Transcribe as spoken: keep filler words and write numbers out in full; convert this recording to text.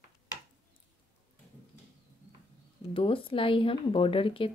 दो सिलाई हम बॉर्डर के।